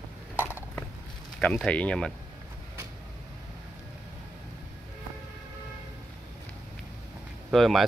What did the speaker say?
Cẩm Thị nhà mình. Rồi mã.